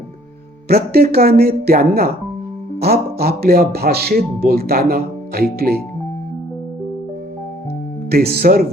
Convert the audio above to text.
प्रत्येकाने त्यांना आपापल्या भाषेत बोलताना ऐकले. ते सर्व.